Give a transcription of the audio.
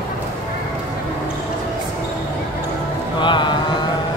わ。